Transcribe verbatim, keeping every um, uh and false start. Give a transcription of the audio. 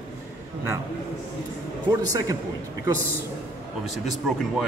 Now, for the second point, because obviously this broken wire.